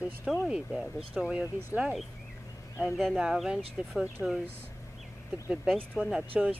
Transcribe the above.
The story there, the story of his life. And then I arranged the photos, the best one. I chose.